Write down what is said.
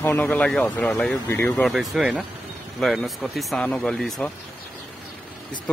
देखाउनको लागि हजुरहरूलाई यो भिडियो गर्दैछु हैन। ल हेर्नुहोस् कति सानो गल्ली छ। यस्तो।